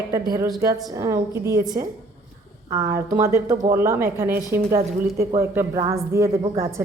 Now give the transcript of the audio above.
একটা ঢেঁড়স গাছ উকি দিয়েছে। আর তোমাদের তো বললাম এখানে শিম গাছগুলিতে কয়েকটা ব্রাঞ্চ দিয়ে দেবো গাছের।